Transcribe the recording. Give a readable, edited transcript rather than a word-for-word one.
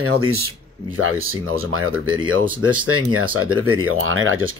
You know, these, you've obviously seen those in my other videos. This thing, yes, I did a video on it. I just